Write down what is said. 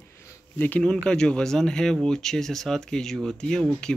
लेकिन उनका जो वज़न है वो 6 से 7 kg होती है। वो की।